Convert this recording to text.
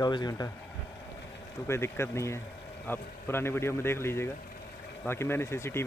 24 घंटा, तो कोई दिक्कत नहीं है। आप पुराने वीडियो में देख लीजिएगा। बाकी मैंने CCTV।